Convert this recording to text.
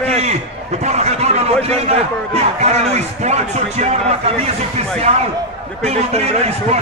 O Bola Redonda Londrina e a Carilu Esporte sortearam a camisa oficial do Londrina Esporte.